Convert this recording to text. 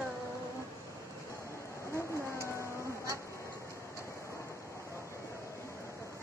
Hello.